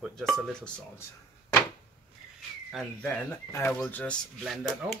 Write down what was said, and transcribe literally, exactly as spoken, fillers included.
Put just a little salt. And then I will just blend that up.